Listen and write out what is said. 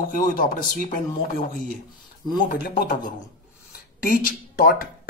કહેવું હોય તો આપણે sweep and mop એવું કહીએ. મોપ એટલે પોતું કરવું. ટીચ, ટોટ.